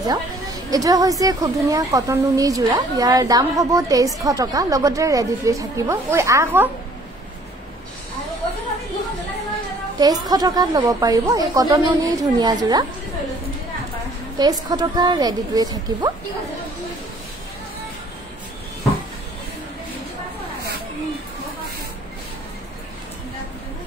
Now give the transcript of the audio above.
যাওঁ। এইটো হৈছে খুব ধুনীয়া কটন নুনি যোৰা, ইয়াৰ দাম হ'ব 2300 টকা, লগতে ৰেডি টু থাকিব। ঐ আহ, 2300 টকাত ল'ব পাৰিব এই কটন নুনিৰ ধুনীয়া যোৰা, 2300 টকা ৰেডি টু থাকিব।